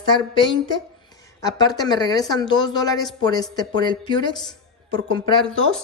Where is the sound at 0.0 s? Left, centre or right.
Centre.